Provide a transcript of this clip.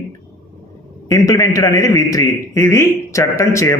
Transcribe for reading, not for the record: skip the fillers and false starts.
Implemented అనేది V3. ఇది చట్టం.